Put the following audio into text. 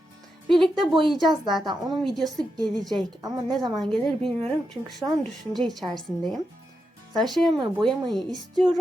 Birlikte boyayacağız zaten. Onun videosu gelecek. Ama ne zaman gelir bilmiyorum. Çünkü şu an düşünce içerisindeyim. Sashayam'ı boyamayı istiyorum.